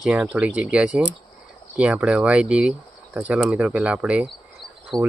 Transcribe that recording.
જ્યાં થોડીક જગ્યા છે ત્યાં આપણે વાવી દેવી. તો ચલો મિત્રો, પહેલાં આપણે ફૂલ.